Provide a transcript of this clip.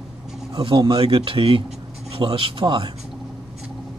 of omega t plus phi.